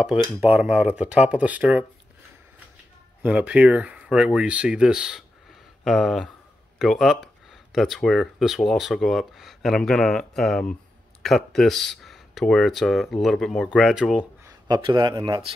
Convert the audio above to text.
Of it and bottom out at the top of the stirrup. Then up here, right where you see this go up, that's where this will also go up. And I'm gonna cut this to where it's a little bit more gradual up to that and not.